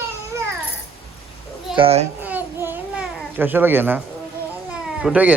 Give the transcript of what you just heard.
काय? कशाला घेणार? कुठे?